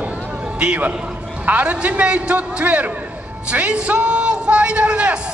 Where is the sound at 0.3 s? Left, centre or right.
Right.